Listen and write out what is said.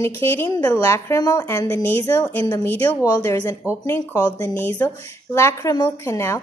Communicating the lacrimal and the nasal in the medial wall, there is an opening called the nasolacrimal canal.